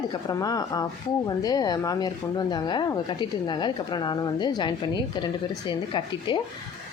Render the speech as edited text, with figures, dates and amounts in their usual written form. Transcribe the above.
அதுக்கப்புறமா பூ வந்து மாமியார் கொண்டு வந்தாங்க, அவங்க கட்டிட்டு இருந்தாங்க. அதுக்கப்புறம் நானும் வந்து ஜாயின் பண்ணி ரெண்டு பேரும் சேர்ந்து கட்டிட்டு.